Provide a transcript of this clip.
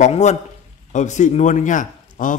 Bóng luôn, hộp xịn luôn nha.